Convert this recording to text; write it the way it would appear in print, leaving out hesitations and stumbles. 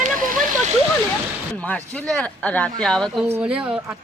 Mobile બધું હલે. મારશું લે, રાતે આવે તો. ઓલે.